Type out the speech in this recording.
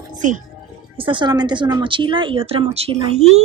Sí, esta solamente es una mochila y otra mochila allí.